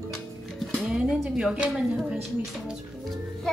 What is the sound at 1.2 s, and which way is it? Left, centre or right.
Speech, centre.